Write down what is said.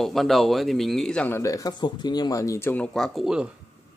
Ban đầu ấy thì mình nghĩ rằng là để khắc phục, thế nhưng mà nhìn trông nó quá cũ rồi.